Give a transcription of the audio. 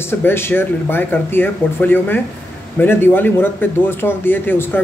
Best share bye करती है portfolio में। मैंने दिवाली मुहूर्त पे 2 स्टॉक दिए थे, उसका।